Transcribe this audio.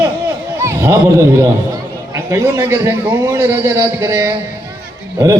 હા પ્રધાન વીરા. આ કયું નગર છે ને કોણ રાજા રાજ કરે? અરે.